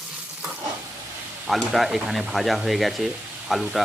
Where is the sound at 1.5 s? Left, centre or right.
Centre.